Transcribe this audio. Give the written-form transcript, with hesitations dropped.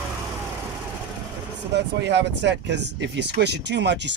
So that's why you have it set, because if you squish it too much, you